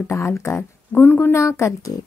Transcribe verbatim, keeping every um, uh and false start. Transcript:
डालकर गुनगुना करके।